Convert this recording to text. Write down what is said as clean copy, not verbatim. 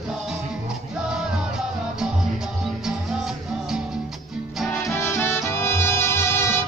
(no speech)